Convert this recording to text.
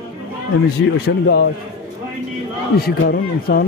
أمِس یی أچھَن گاش۔ یہِ چھُ کَرُن اِنسان۔